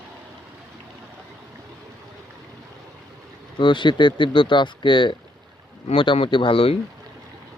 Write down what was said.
তো শীতের তীব্রতা আজকে মোটামুটি ভালোই।